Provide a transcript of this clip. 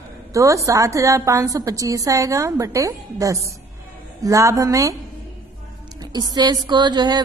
तो 7,525 आएगा बटे 10। लाभ में इससे इसको जो है।